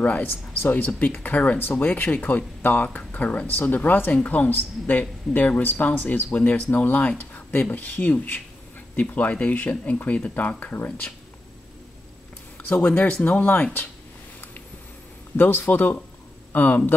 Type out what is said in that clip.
So it's a big current. So we actually call it dark current. So the rods and cones, their response is when there's no light, they have a huge depolarization and create a dark current. So when there's no light, those